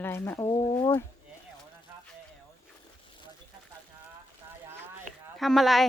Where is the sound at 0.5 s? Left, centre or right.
Centre.